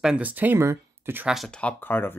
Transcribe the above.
Spend this Tamer to trash the top card of